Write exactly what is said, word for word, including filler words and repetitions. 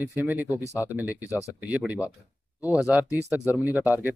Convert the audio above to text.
Family को भी साथ में लेके जा सकते हैं, ये बड़ी बात है। दो हज़ार तीस तक जर्मनी का टारगेट।